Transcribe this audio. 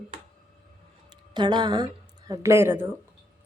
ತಳ ಅಗಲ ಇರೋದು.